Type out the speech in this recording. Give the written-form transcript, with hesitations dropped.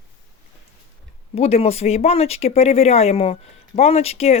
Будемо свої баночки, перевіряємо баночки.